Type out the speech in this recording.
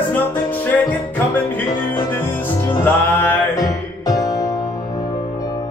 Nothing shaking coming here this July.